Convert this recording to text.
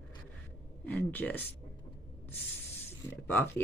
And just snip off the